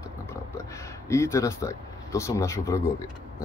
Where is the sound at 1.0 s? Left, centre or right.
Centre.